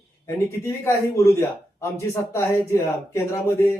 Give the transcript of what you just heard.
यांनी कितीही काही बोलू द्या, आमची सत्ता आहे केंद्रामध्ये.